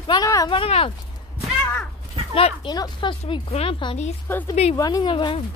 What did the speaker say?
Run around, run around. No, you're not supposed to be ground pounding. You're supposed to be running around.